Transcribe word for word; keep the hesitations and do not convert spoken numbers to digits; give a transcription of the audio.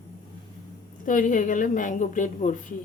তৈরি হয়ে গেল ম্যাঙ্গো ব্রেড বরফি।